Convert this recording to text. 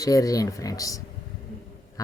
Share చేయండి friends.